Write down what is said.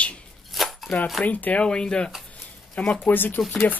Pra Intel ainda é uma coisa que eu queria.